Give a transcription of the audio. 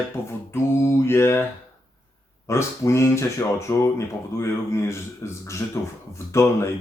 Powoduje rozpłynięcia się oczu, nie powoduje również zgrzytów w dolnej